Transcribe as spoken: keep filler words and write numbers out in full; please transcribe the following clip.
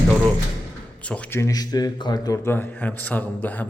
Koridoru çox genişdir. Koridorda həm sağında, həm